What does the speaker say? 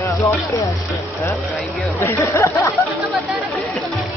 Job पे હશે.